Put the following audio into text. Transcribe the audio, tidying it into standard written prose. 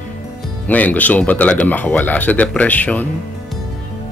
Ngayon, gusto mo ba talaga makawala sa depression?